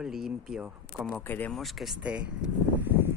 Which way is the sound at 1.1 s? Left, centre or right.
Left.